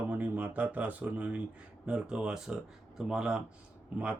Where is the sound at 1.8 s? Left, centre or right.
Centre.